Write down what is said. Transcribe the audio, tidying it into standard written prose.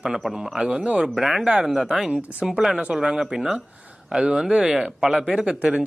பண்ணப்படுமா. அது வந்து ஒரு பிராண்டாக இருந்தால் தான். சிம்பிளாக என்ன சொல்கிறாங்க அப்படின்னா, அது வந்து பல பேருக்கு தெரிஞ்ச.